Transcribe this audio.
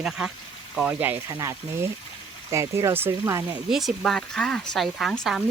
นะคะกอใหญ่ขนาดนี้ แต่ที่เราซื้อมาเนี่ย20 บาทค่ะ ใส่ถัง3